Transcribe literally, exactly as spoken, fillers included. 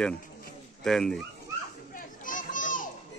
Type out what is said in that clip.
Te an ni.